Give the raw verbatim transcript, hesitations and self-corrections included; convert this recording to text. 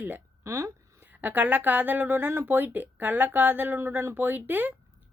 இல்லை. ம் கள்ளக்காதலனுடன் போயிட்டு கள்ளக்காதலனுடன் போயிட்டு.